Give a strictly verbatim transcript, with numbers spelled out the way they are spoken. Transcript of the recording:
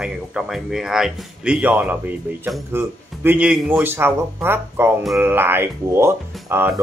hai không hai hai, lý do là vì bị chấn thương. Tuy nhiên, ngôi sao gốc Pháp còn lại của à,